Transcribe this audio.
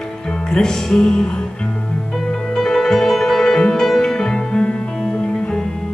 Красиво.